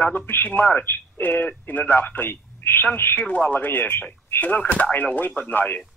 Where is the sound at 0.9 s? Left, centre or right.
Left.